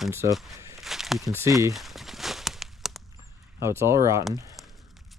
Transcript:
And so you can see how it's all rotten.